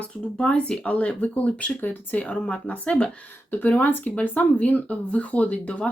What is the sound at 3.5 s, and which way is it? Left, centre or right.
Speech, left.